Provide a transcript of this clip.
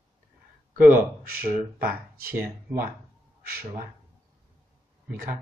个十百千万十万，你看。